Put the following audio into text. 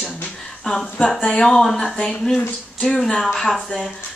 But they do now have their